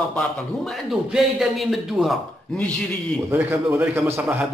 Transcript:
باطل، هما عندهم فايده من يمدوها النيجيريين. وذلك ما صرح.